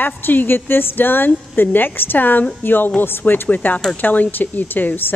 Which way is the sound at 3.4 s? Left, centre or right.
Left.